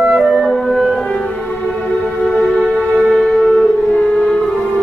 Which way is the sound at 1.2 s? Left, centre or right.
Left.